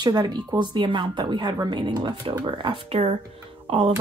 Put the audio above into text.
Sure that it equals the amount that we had remaining left over after all of